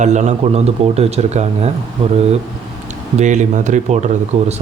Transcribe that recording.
கல்லெல்லாம் கொண்டு வந்து போட்டு வச்சுருக்காங்க. ஒரு வேலி மாதிரி போடுறதுக்கு ஒரு.